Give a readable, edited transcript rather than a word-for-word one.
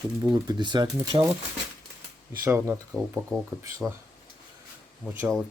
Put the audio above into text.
Тут було 50 мочалок. І ще одна така упаковка пішла. Мочалок.